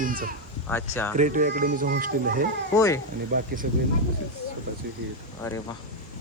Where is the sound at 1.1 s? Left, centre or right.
Right.